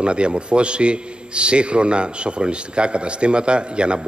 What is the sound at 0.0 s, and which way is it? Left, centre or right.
A man's voice, right.